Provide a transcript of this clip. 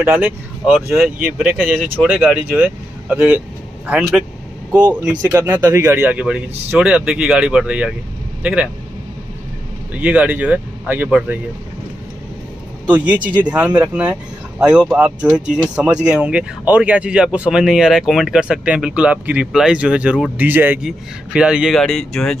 डाले और जो है ये ब्रेक है, जैसे छोड़े गाड़ी जो है, अब हैंड ब्रेक को नीचे करना है तभी गाड़ी आगे बढ़ेगी, छोड़े अब देखिए गाड़ी बढ़ रही है आगे, देख रहे हैं, तो ये गाड़ी जो है आगे बढ़ रही है। तो ये चीज़ें ध्यान में रखना है। I hope आप जो है चीज़ें समझ गए होंगे। और क्या चीज़ें आपको समझ नहीं आ रहा है कमेंट कर सकते हैं, बिल्कुल आपकी रिप्लाई जो है ज़रूर दी जाएगी। फिलहाल ये गाड़ी जो है।